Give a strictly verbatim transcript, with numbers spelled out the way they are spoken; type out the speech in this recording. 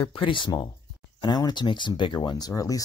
They're pretty small, and I wanted to make some bigger ones, or at least